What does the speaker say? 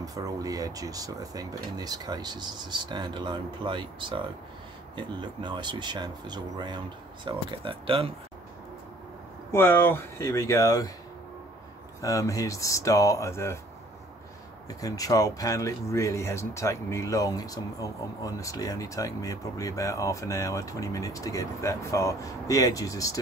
For all the edges sort of thing, but in this case this is a standalone plate, so it'll look nice with chamfers all round. So I'll get that done. Well, here we go. Here's the start of the control panel. It really hasn't taken me long. It's honestly only taken me probably about half an hour, 20 minutes to get it that far. The edges are still